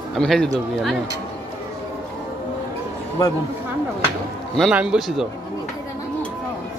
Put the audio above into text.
আমি খাইছি তো। না না, আমি বসি তো।